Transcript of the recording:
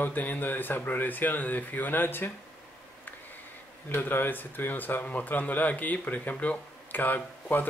Obteniendo esa progresión de Fibonacci. La otra vez estuvimos mostrándola aquí, por ejemplo, cada 4